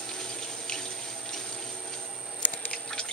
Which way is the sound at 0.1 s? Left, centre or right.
Centre.